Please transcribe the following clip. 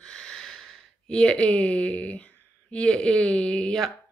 Yeah.